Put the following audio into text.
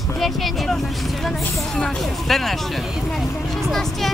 10, 11, 12, 13, 14, 16.